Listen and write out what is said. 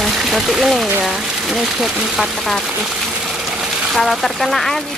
Seperti ini ya, ini Z400. Kalau terkena air.